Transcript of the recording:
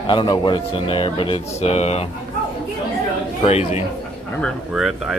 I don't know what it's in there, but it's crazy. Remember, we're at the